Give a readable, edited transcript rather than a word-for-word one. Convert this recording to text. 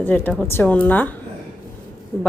যেটা হচ্ছে ওড়না।